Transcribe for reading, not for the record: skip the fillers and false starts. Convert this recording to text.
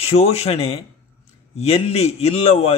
ಶೋಷಣೆ ಎಲ್ಲಿ ಇಲ್ಲವಾಯಿತೋ.